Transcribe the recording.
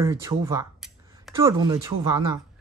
这是球阀，这种的球阀呢。